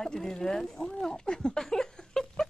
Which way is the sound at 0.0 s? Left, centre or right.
Centre.